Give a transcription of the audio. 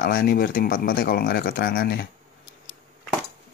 Lah ini berarti 44 ya kalau nggak ada keterangannya.